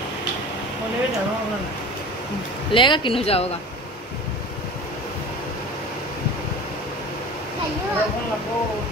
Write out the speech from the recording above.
लेगा किन्नू जाओगा।